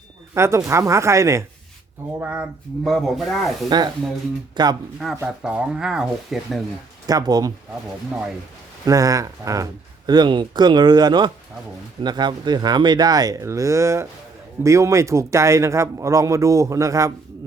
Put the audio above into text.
ต้องถามหาใครเนี่ย โทรมาเบอร์ผมก็ได้081 ครับ 582 5671 ครับผม ครับผมหน่อย นะฮะ ครับผม เรื่องเครื่องเรือเนาะ ครับผม นะครับที่หาไม่ได้หรือบิวไม่ถูกใจนะครับ ลองมาดูนะครับ